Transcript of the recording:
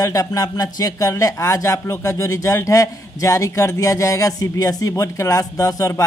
अपना अपना चेक कर ले। आज आप लोग का जो रिजल्ट है जारी कर दिया जाएगा CBSE board class 10 और